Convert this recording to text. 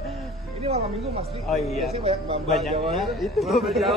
Ini malam minggu Mas Di. Oh iya. Biasanya banyak mbak-mbak Jawa Banyaknya itu.